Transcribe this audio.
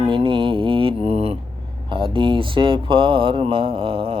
মুমিনিন হাদিসে ফরমান।